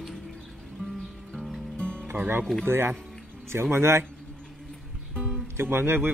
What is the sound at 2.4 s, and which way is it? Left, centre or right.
Speech, centre.